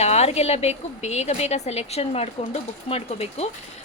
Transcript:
ಯಾರಿಗೆಲ್ಲ ಬೇಕು ಬೇಗ ಬೇಗ ಸೆಲೆಕ್ಷನ್ ಮಾಡಿಕೊಂಡು ಬುಕ್ ಮಾಡ್ಕೋಬೇಕು.